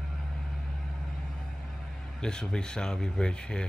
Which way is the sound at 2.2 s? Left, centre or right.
Centre.